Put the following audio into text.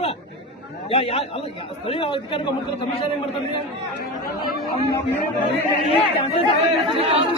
ಅಲ್ಲ, ಸ್ಥಳೀಯ ಅಧಿಕಾರಿಗಳು ಮಾಡ್ತಾರೆ, ಕಮಿಷನರ್ ಏನ್ ಮಾಡ್ತಾರೆ?